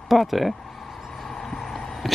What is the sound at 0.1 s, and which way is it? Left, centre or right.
Speech, centre.